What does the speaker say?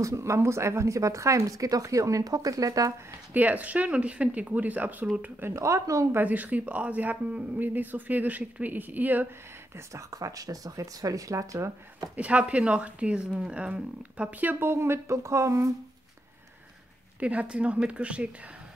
Man muss einfach nicht übertreiben. Es geht auch hier um den Pocket Letter. Der ist schön und ich finde die Goodies absolut in Ordnung, weil sie schrieb, oh, sie hat mir nicht so viel geschickt wie ich ihr. Das ist doch Quatsch, das ist doch jetzt völlig Latte. Ich habe hier noch diesen Papierbogen mitbekommen. Den hat sie noch mitgeschickt.